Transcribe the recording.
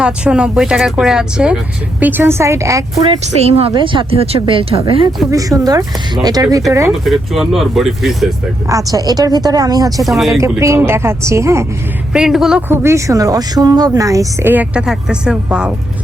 790 টাকা করে আছে। পিছন side accurate same হবে, সাথে হচ্ছে বেল্ট হবে। হ্যাঁ, খুবই সুন্দর। এটার ভিতরে থেকে 54 আর body free size থাকবে। আচ্ছা, এটার ভিতরে আমি হচ্ছে তোমাদেরকে প্রিন্ট দেখাচ্ছি। হ্যাঁ, প্রিন্ট গুলো খুবই সুন্দর, অসম্ভব নাইস। এই একটা থাকতেছে, ওয়াও।